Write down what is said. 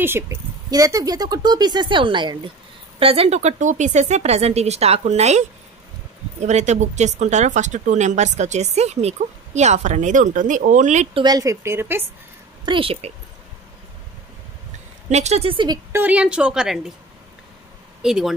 Shipping. ఇదైతే ఒక 2 పీసెసే ఉన్నాయండి ప్రజెంట్, ఒక 2 పీసెసే ప్రజెంట్ ఇవి స్టాక్ ఉన్నాయి. ఎవరైతే బుక్ చేసుకుంటారో ఫస్ట్ 2 నెంబర్స్కి వచ్చేసి మీకు ఈ ఆఫర్ అనేది ఉంటుంది. Only 1250 rupees free shipping. Next వచ్చేసి విక్టోరియన్ చోకర్ అండి. ఇదిగోండి.